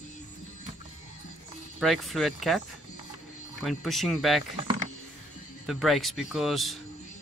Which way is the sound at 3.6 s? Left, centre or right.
Centre.